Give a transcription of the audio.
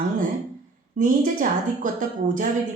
അങ്ങ് നീചജാതിക്കൊത്ത പൂജാവിധി.